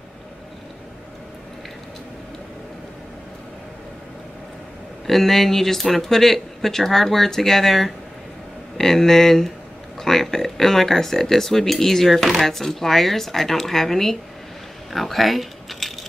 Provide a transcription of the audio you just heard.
And then you just want to put your hardware together and then clamp it. And like I said, this would be easier if you had some pliers. I don't have any. Okay.